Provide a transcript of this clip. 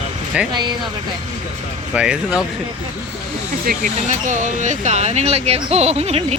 ഏ? ട്രൈ ചെയ്ത് നോക്കട്ടെ. ട്രൈ ചെയ്ത് നോക്ക്. പക്ഷെ കിട്ടുന്ന സാധനങ്ങളൊക്കെ കോമഡി.